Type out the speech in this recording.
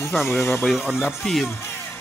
And whatever, but you're under pain.